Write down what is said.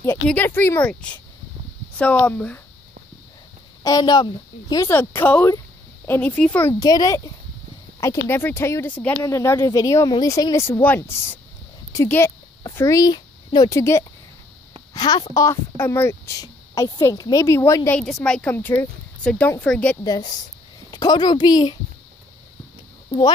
Yeah, you get free merch. So, here's a code, and if you forget it, I can never tell you this again in another video. I'm only saying this once. To get free, no, to get half off a merch, I think. Maybe one day this might come true, so don't forget this. The code will be